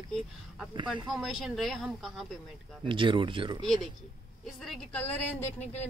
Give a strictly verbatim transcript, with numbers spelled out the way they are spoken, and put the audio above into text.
कि आपको कंफर्मेशन रहे हम कहाँ पेमेंट कर रहे हैं। जरूर जरूर। ये देखिए इस तरह के कलर रेंज देखने के लिए।